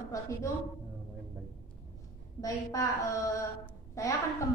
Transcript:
Semprot hidung. Lumayan baik. Baik Pak, saya akan kembali.